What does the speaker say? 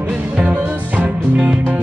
They never seem to hear me.